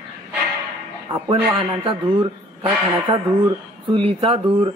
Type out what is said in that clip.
आपण वाहनांचा धूर, कारखान्याचा धूर, चुलीचा धूर.